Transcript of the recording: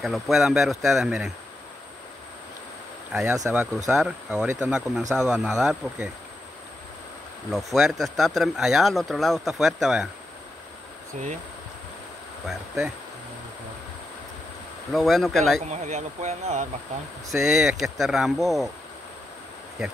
Que lo puedan ver ustedes, miren. Allá se va a cruzar. Ahorita no ha comenzado a nadar porque lo fuerte está allá al otro lado está fuerte, vaya. Sí. Fuerte. Lo bueno que la... Como ese día lo puede nadar bastante. Sí, es que este Rambo.